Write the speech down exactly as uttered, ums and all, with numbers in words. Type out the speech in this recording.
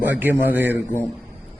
பாக்கியமாக இருக்கும்.